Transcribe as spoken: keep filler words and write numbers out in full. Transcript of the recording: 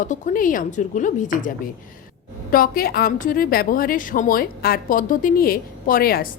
ততক্ষণে এই আমচুরগুলো ভিজে যাবে। টকে আমচুরি ব্যবহারের সময় আর পদ্ধতি নিয়ে পরে আসছি।